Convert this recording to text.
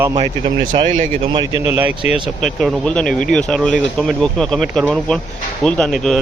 આ માહિતી તમને સારી લાગી તો અમારી channel like, share, subscribe કરવાનું ભૂલતા નહીં. વિડીયો સારો લાગ્યો તો કમેન્ટ બોક્સમાં કમેન્ટ કરવાનું પણ ભૂલતા નહીં. તો.